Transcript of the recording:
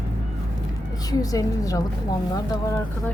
250 liralık olanlar da var arkadaşlar.